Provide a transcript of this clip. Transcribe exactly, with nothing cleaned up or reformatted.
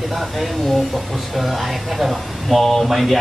Kita kayaknya mau fokus ke A F F ya, Bang. Mau main di